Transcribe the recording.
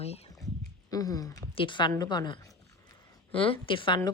อือหือติดฟันหรือเปล่าน่ะ ฮะติดฟันหรือ